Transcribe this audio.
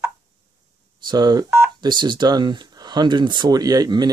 So this is done 148 minutes.